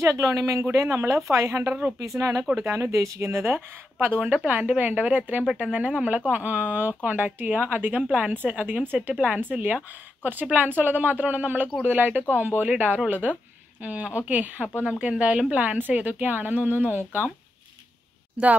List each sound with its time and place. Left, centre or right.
0.0 s speech: right
2.6 s speech: right
2.9 s speech: right
4.5 s a woman's voice: right